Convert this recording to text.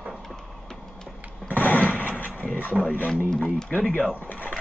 Yeah, somebody don't need these. Good to go.